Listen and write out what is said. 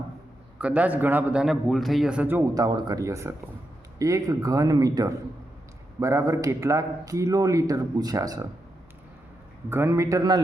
કદાચ ઘણા બધાને ભૂલ થઈ હશે જો ઉતાવળ કરી હશે તો. 1 ઘન મીટર બરાબર કેટલા કિલોલીટર પૂછ્યા છે. ઘન મીટરના.